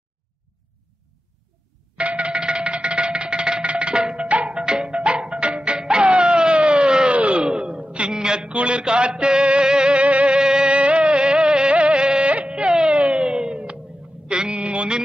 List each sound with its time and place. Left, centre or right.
2.0 s music: right
4.2 s music: right
4.6 s music: right
4.9 s music: right
5.8 s music: right
6.9 s a sound: right
8.1 s a sound: right
9.9 s music: right
10.3 s music: right
10.7 s music: right
12.4 s a sound: right
14.2 s a sound: right